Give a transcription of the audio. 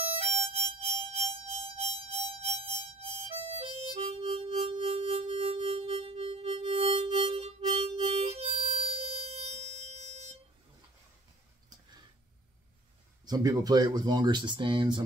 Some people play it with longer sustains. Some